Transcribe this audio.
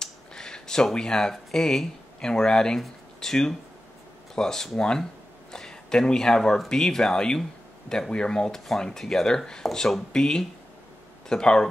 So we have a, and we're adding 2 plus 1. Then we have our b value that we are multiplying together. So b to the power of